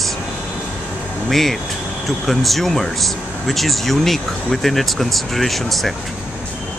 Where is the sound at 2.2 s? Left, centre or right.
Centre.